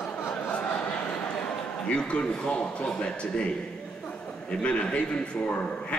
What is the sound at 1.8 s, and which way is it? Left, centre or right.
A man's voice, left.